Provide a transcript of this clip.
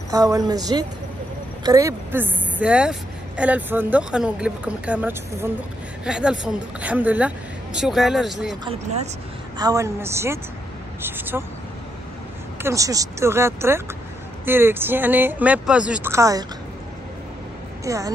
ها هو المسجد قريب بزاف على الفندق. أنا نقلب لكم الكاميرا تشوفوا الفندق غير حدا الفندق. الحمد لله نمشيو غير على رجلينا. البنات ها هو المسجد، شفتوا كنمشيو نشدو غير الطريق direct، يعني même pas 2 دقائق يعني.